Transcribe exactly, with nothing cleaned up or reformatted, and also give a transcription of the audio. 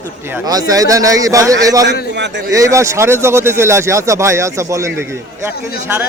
আচ্ছা, এই দেন, এবার এবার এইবার সারের জগতে চলে আসি। আচ্ছা ভাই, আচ্ছা বলেন দেখি। এক কেজি সাড়ে।